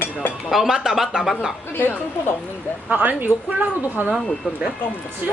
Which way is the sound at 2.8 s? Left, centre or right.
Right.